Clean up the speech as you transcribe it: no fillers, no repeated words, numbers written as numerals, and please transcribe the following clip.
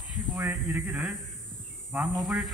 15에 이르기를 왕업을.